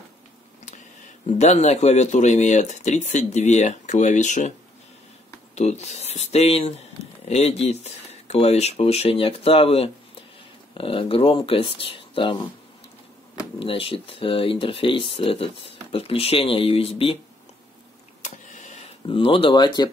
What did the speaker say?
Данная клавиатура имеет 32 клавиши. Тут Sustain, Edit, клавиша повышения октавы, громкость, там, значит, интерфейс, этот, подключение USB. Но давайте.